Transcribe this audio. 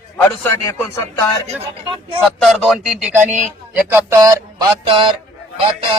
68, 69, 70, दोन तीन ठिकाणी, 71, 72, 72.